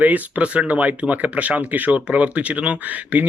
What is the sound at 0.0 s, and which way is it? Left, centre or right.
Speech, right.